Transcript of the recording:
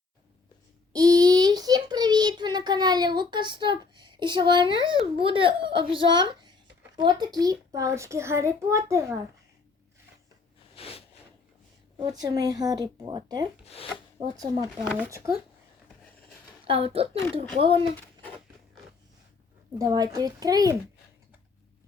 І всім привіт! Ви на каналі Лукас Топ. І сьогодні у нас буде обзор по такій паличці Гаррі Поттера. Оце мій Гаррі Поттер. От сама паличка. А отут надруковано. Давайте відкриємо.